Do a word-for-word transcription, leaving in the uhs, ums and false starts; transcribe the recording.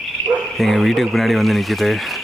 எங்கள் வீட்டுக்கு பின்னாடி வந்து நிற்கிது.